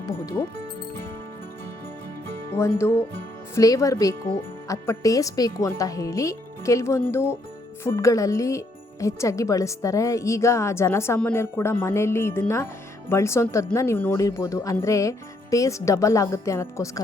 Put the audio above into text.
ಬಹುದು. ಒಂದು ಫ್ಲೇವರ್ ಬೇಕು ಅಥವಾ ಟೇಸ್ಟ್ ಬೇಕು ಅಂತ ಹೇಳಿ ಕೆಲವೊಂದು ಫುಡ್ಗಳಲ್ಲಿ ಹೆಚ್ಚಾಗಿ ಬಳಸ್ತಾರೆ. ಈಗ ಜನಸಾಮಾನ್ಯರು ಕೂಡ ಮನೆಯಲ್ಲಿ ಇದನ್ನು ಬಳಸೋಂಥದ್ದನ್ನ ನೀವು ನೋಡಿರ್ಬೋದು. ಅಂದರೆ ಟೇಸ್ಟ್ ಡಬಲ್ ಆಗುತ್ತೆ ಅನ್ನೋದಕ್ಕೋಸ್ಕರ.